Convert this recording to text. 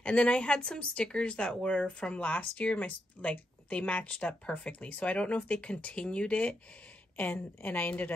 And then I had some stickers that were from last year. They matched up perfectly. So I don't know if they continued it and I ended